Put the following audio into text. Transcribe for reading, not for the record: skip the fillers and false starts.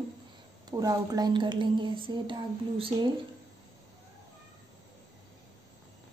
पूरा आउटलाइन कर लेंगे ऐसे डार्क ब्लू से।